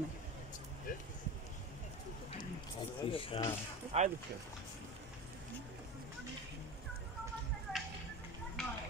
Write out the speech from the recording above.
Ајде.